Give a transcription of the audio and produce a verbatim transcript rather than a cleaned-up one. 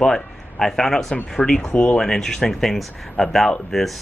But I found out some pretty cool and interesting things about this.